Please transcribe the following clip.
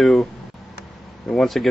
And once it gets